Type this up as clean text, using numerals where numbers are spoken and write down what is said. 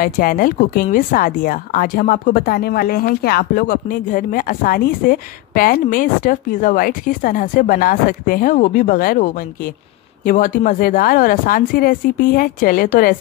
My channel cooking with Sadia. आज हम आपको बताने वाले हैं कि आप लोग अपने घर में आसानी से पैन में stuff pizza whites किस तरह से बना सकते हैं, वो भी बग़ैर ओवन के। ये बहुत ही मज़ेदार और आसान सी रेसिपी है। चले तो रेसिपी।